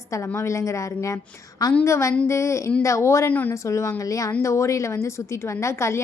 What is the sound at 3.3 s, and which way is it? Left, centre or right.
Speech, left.